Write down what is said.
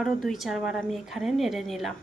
আরও 2-4 বার আমি এখানে নেড়ে নিলাম।